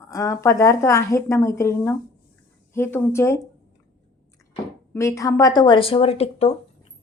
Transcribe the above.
पदार्थ आहेत ना मैत्रिणींनो, हे तुमचे मेथांबा तर वर्षभर टिकतो.